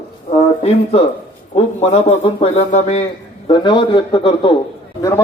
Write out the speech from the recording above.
टीमचं खूप मनापासून पहिल्यांदा मी धन्यवाद व्यक्त करतो. निर्माण.